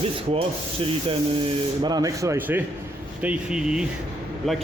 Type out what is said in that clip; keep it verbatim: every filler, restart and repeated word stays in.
Wyschło, czyli ten y, baranek wczorajszy. W tej chwili.